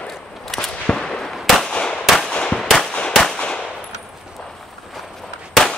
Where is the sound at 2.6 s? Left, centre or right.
Centre.